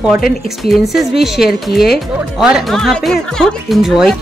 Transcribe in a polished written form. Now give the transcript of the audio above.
Important experiences भी share किए और वहाँ पे खूब इंजॉय।